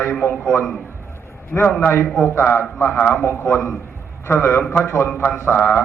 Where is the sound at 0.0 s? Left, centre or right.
Left.